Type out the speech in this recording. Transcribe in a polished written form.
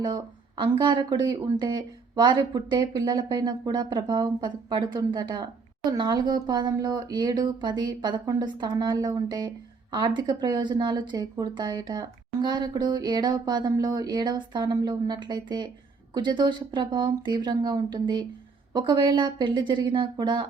అంగారకుడి ఉంటే వారి పుట్టే పిల్లలపైన కూడా ప్రభావం పడుతుందట. నాలుగవ పాదంలో 7, 10, 11 స్థానాల్లో ఉంటే ఆర్థిక ప్రయోజనాలు చేకూరుతాయట. అంగారకుడు ఏడవ పాదంలో ఏడవ స్థానంలో ఉన్నట్లయితే కుజదోష ప్రభావం తీవ్రంగా ఉంటుంది. ఒకవేళ పెళ్లి జరిగినా కూడా.